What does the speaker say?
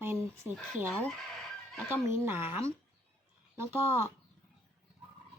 เป็นสีเขียว แล้วก็มีหนาม แล้วก็